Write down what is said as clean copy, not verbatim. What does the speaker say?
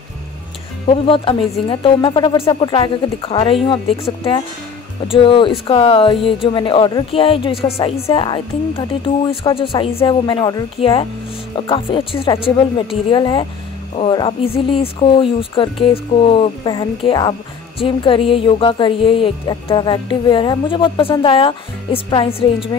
वो भी बहुत अमेजिंग है। तो मैं फटाफट से आपको ट्राई करके दिखा रही हूँ। आप देख सकते हैं जो इसका ये जो मैंने ऑर्डर किया है, जो इसका साइज़ है I think 32 इसका जो साइज़ है वो मैंने ऑर्डर किया है। और काफ़ी अच्छी स्ट्रेचेबल मटेरियल है और आप इजीली इसको यूज़ करके इसको पहन के आप जिम करिए, योगा करिए। ये एक तरह का एक्टिव वेयर है, मुझे बहुत पसंद आया इस प्राइस रेंज में।